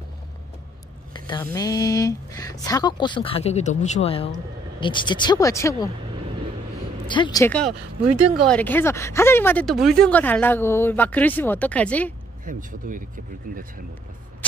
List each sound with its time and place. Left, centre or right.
1.1 s speech: centre
7.1 s speech: centre
12.4 s speech: right